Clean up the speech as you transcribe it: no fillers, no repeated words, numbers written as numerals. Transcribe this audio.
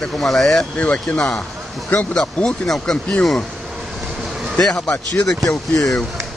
Como ela é, veio aqui no campo da PUC, né, um campinho terra batida, que é o que